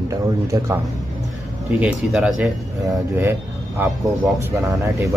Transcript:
और इनके काम, ठीक है। इसी तरह से जो है आपको बॉक्स बनाना है, टेबल।